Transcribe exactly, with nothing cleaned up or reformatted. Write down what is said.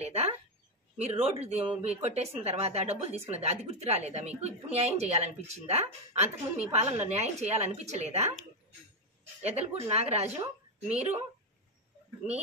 లేదా? మీరు రోడ్లు కొట్టేసిన తర్వాత డబ్బులు తీసుకున్నది అది గుర్తు రాలేదా మీకు? ఇప్పుడు న్యాయం చేయాలనిపించిందా? అంతకుముందు మీ పాలనలో న్యాయం చేయాలనిపించలేదా? యద్దనపూడి నాగరాజు, మీరు మీ